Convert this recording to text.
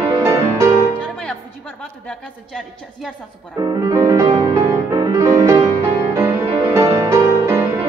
Ce are, mai a fugit bărbatul de acasă? Ce are? Iar s-a supărat.